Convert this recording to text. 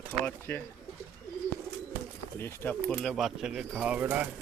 খাওয়াচ্ছে, ডিস্টার্ব করলে বাচ্চাকে খাওয়াবে না।